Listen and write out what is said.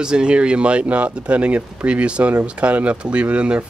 In here you might not, depending if the previous owner was kind enough to leave it in there.